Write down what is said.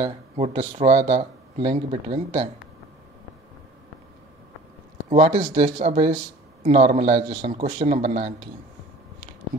Would destroy the link between them. What is database normalization? Question number 19.